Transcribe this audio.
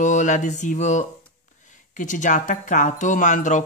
L'adesivo che c'è già attaccato, ma andrò.